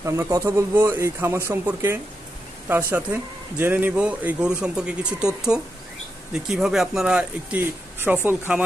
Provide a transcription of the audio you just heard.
আমরা কথা বলবো এই খামার সম্পর্কে, তার সাথে জেনে নিব এই গরু সম্পর্কে কিছু তথ্য, যে কিভাবে আপনারা একটি সফল খামার।